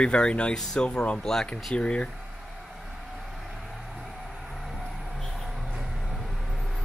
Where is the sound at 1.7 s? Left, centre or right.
Left.